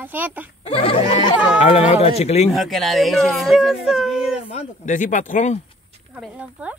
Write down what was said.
Z. Háblame otra, Chiclín. Mejor que la de ese. Decí patrón. No puedo.